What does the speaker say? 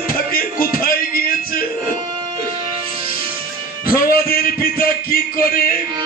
থাকে, কোথায় গিয়েছে? আমাদের পিতা কি করে?